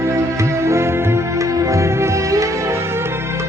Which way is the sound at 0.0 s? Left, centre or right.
Right.